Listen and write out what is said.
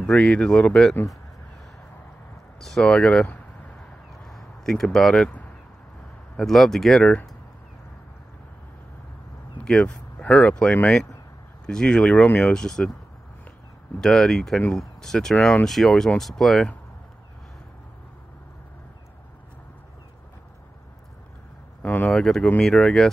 Breed a little bit, and so I gotta think about it. I'd love to get her, give her a playmate, because usually Romeo is just a dud. He kind of sits around and she always wants to play. I don't know, I gotta go meet her, I guess.